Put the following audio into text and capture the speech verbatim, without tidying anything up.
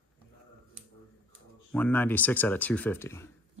one ninety-six out of two fifty.